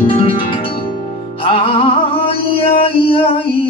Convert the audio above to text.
Ay, ay, ay.